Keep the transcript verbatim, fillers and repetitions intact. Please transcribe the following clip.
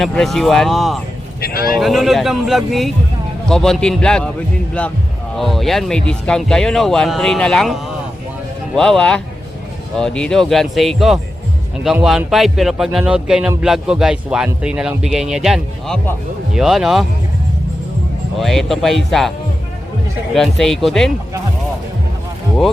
Ng presyuhan. Ah. Nanonood Oh, yan. ng vlog ni Khobuntin Vlog. Khobuntin Vlog. Oh, yan, may discount kayo, no? one three na lang. Wow, ah. Oh, dito, Grand Seiko. Hanggang one five, pero pag nanood kayo ng vlog ko, guys, one three na lang bigay niya dyan. Apa. Yun, oh. Oh, ito pa isa. Grand Seiko din. Oh,